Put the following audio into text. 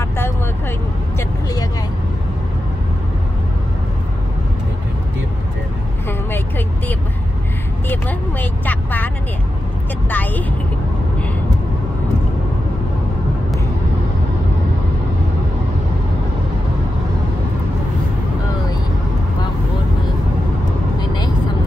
ទៅមើលឃើញចិត្តភ្លៀងហើយ មេឃឃើញទៀប មេឃឃើញទៀបទៀបមើលមេឃចាប់បានណានេះចិត្តដៃអើយបងប្អូនមើលថ្ងៃនេះសំ